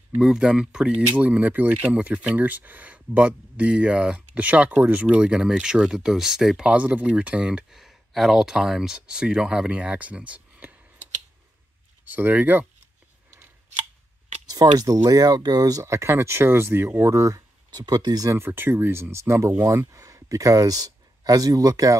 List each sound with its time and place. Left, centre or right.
0.2 s speech: centre
1.1 s speech: right; by 6.7 s centre
6.7 s speech: right
12.0 s speech: right
14.5 s speech: right
17.7 s speech: right
18.3 s speech: right
19.9 s speech: right